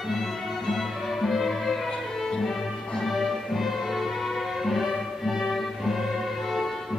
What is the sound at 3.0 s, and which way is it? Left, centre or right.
Music, centre.